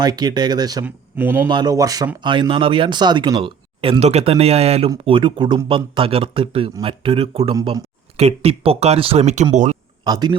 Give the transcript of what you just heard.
ആക്കിയിട്ട് ഏകദേശം 3-4 വർഷം ആയെന്നാണ് അറിയാൻ സാധിക്കുന്നത്. എന്തൊക്കെ തന്നെയായാലും ഒരു കുടുംബം തകർത്തിട്ട് മറ്റൊരു കുടുംബം കെട്ടിപ്പൊക്കാൻ ശ്രമിക്കുമ്പോൾ അതിന്